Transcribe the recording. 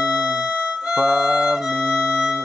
fa, mi.